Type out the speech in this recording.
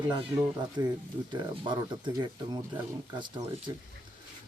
লাগলো রাতে 2টা 12টা থেকে 1টার মধ্যে আগুন কাজটা হয়েছে।